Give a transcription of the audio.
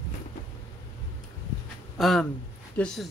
This is